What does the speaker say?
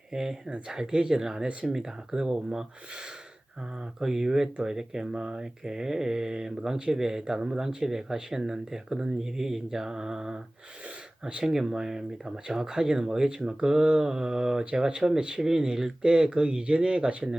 잘 되지를 않았습니다. 그리고 뭐 그 이후에 또 이렇게 뭐 이렇게 무당집에 다른 무당집에 가셨는데 그런 일이 이제 생긴 모양입니다. 뭐 정확하지는 모르겠지만 제가 처음에 7인 때 그 이전에 가셨는.